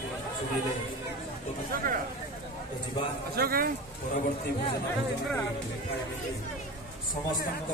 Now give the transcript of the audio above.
ଶୁଣିଲେ। ତ ଯିବା ପରବର୍ତ୍ତୀ ଭଜନ। ଲେଖା ଏମିତି ସମସ୍ତଙ୍କ।